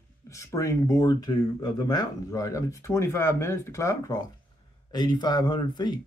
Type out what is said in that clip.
Springboard to the mountains, right? I mean, it's 25 minutes to Cloudcroft, 8,500 feet.